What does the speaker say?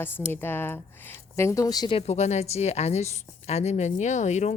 같습니다. 냉동실에 보관하지 않으면요. 이런.